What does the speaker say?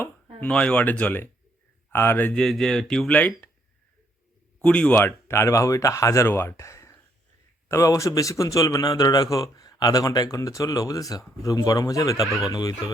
9 ওয়াটের জ্বলে, আর যে যে টিউবলাইট 20 ওয়াট, আর বাবু এটা 1000 ওয়াট। তবে অবশ্য বেশিক্ষণ চলবে না, ধরে রাখো আধা ঘন্টা 1 ঘন্টা চললো, বুঝেছো? রুম গরম হয়ে যাবে, তারপর বন্ধ করে দিতে হবে।